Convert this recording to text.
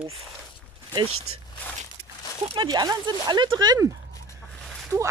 Echt. Guck mal, die anderen sind alle drin. Du